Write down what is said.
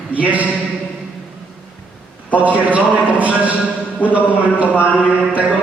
Jest potwierdzony poprzez udokumentowanie tego,